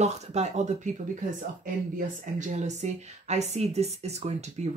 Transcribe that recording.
Blocked by other people because of envious and jealousy. I see this is going to be